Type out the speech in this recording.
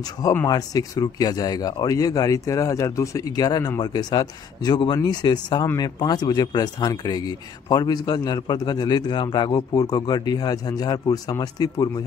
6 मार्च से शुरू किया जाएगा और ये गाड़ी 13,211 नंबर के साथ जोगबनी से शाम में 5 बजे प्रस्थान करेगी। फॉरबिसगंज, नरपतगंज, ललितग्राम, राघोपुर, घोघरडीहा, झंझारपुर, समस्तीपुर,